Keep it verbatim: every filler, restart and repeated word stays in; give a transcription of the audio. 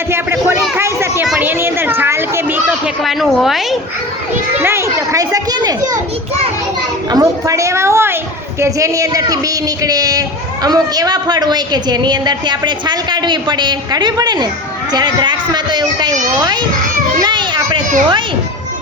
આપણે ખોલીને ખાઈ શકીએ, પણ એની અંદર છાલ કે બી તો ફેંકવાનું હોય નહીં, તો ખાઈ શકીએ ને? અમુક ફળ એવા હોય કે જેની અંદરથી બી નીકળે, અમુક એવા ફળ હોય કે જેની અંદરથી આપણે છાલ કાઢવી પડે, કાઢવી પડે ને? જ્યારે દ્રાક્ષમાં તો એવું કાંઈ હોય નહીં, આપણે ધોઈ.